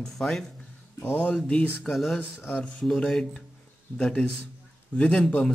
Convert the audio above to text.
5. All these colors are fluoride that is within permissible.